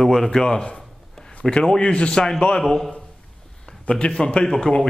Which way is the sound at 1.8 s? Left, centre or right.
Left.